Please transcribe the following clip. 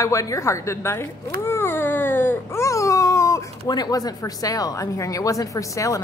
I won your heart, didn't I? Ooh, ooh. When it wasn't for sale, I'm hearing it wasn't for sale and